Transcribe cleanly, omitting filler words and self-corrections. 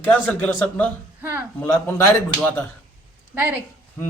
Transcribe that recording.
Cancel केलं स्वप्न. मला आपण डायरेक्ट भेटू आता. डायरेक्ट.